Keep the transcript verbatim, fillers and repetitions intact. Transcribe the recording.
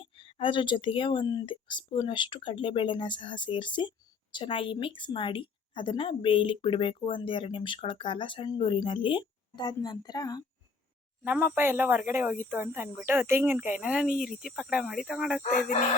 ಅದರ ಜೊತೆಗೆ ಒಂದು ಸ್ಪೂನಷ್ಟು ಕಡಲೆಬೇಳೆನ ಸಹ ಸೇರಿಸಿ ಚೆನ್ನಾಗಿ ಮಿಕ್ಸ್ ಮಾಡಿ ಅದನ್ನು ಬೇಯಲಿಕ್ಕೆ ಬಿಡಬೇಕು ಒಂದೆರಡು ನಿಮಿಷಗಳ ಕಾಲ ಸಣ್ಣ ಉರಿನಲ್ಲಿ. ಅದಾದ ನಂತರ ನಮ್ಮಪ್ಪ ಎಲ್ಲ ಹೊರಗಡೆ ಹೋಗಿತ್ತು ಅಂತ ಅಂದ್ಬಿಟ್ಟು ತೆಂಗಿನಕಾಯಿನ ನಾನು ಈ ರೀತಿ ಪಕಡ ಮಾಡಿ ತೊಗೊಂಡೋಗ್ತಾ ಇದ್ದೀನಿ.